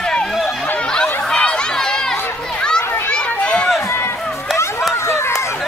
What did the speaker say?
Jongens, deze kant op.